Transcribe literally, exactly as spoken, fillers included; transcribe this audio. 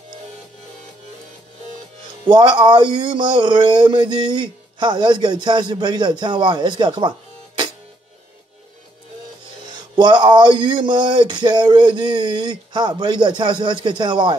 Why are you my remedy? Huh, let's go. Time to break it down. Ten why. Let's go. Come on. Why are you my clarity? Huh, break that time. So let's go ten why.